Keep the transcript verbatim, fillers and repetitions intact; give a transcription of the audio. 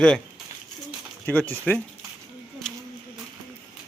রে, কি করছিস তুই?